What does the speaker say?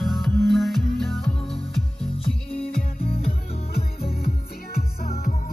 Lòng anh đâu chỉ biết đứng lui về phía sau.